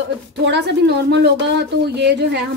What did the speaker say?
थोड़ा सा भी नॉर्मल होगा तो ये जो है।